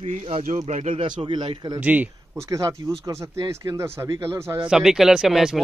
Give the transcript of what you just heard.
भी जो bridal dress होगी लाइट कलर जी, उसके साथ यूज कर सकते हैं। इसके अंदर सभी कलर्स आ जाते हैं, सभी कलर्स का मैच।